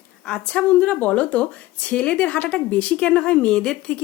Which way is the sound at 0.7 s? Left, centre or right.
Left.